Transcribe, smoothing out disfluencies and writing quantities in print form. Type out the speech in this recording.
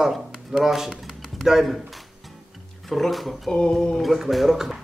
لراشد دايما في الركبة. اوه الركبة يا ركبه.